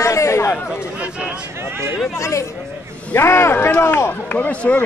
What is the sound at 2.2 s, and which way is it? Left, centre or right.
Speech, left.